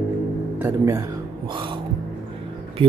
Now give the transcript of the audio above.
Tademnya. Wow.